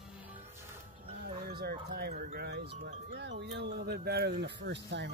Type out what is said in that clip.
There's our timer, guys. But yeah, we did a little bit better than the first time.